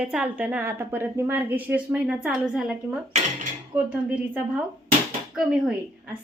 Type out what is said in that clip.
चालतं ना. आता परत मार्गशीर्ष महिना चालू झाला की मग कोथिंबिरीचा भाव कमी होईल असं.